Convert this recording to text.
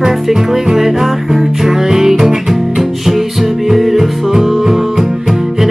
Perfectly without her trying. She's so beautiful. And